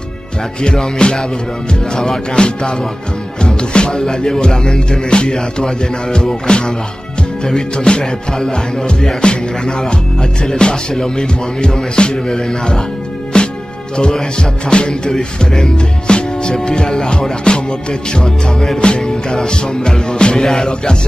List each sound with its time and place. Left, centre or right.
0.6 s music: left